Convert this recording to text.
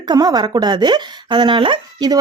இறுக்கமாக வரக்கூடாது. அதனால் இது.